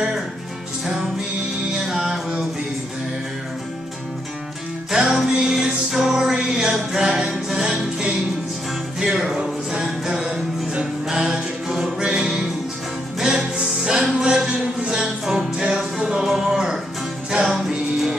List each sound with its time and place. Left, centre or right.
1.9 s music: centre
4.9 s music: centre